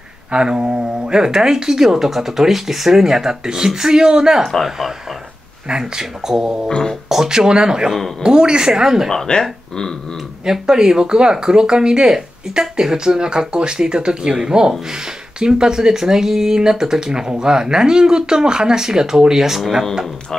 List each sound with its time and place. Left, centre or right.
0.3 s a sound: right
0.6 s speech: right
1.0 s speech: right
4.4 s speech: centre
4.6 s speech: centre
5.7 s speech: right
6.2 s speech: centre
6.7 s speech: left
7.2 s speech: right
9.1 s speech: centre
10.4 s speech: right